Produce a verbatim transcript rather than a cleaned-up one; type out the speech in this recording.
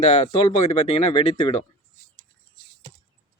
இந்த தோல் பகுதி பார்த்திங்கன்னா வெடித்து விடும்.